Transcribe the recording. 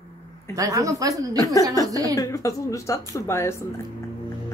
Dein angefressenen Ding will keiner sehen. Ich versuche eine Stadt zu beißen.